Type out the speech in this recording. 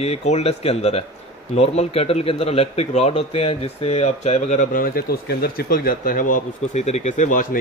ये कोल्डनेस के अंदर है। नॉर्मल केटल के अंदर इलेक्ट्रिक रॉड होते हैं जिससे आप चाय वगैरह बनाना चाहे तो उसके अंदर चिपक जाता है, वो आप उसको सही तरीके से वॉश नहीं।